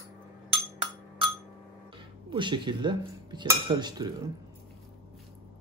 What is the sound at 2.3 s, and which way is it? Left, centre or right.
Cutlery, centre.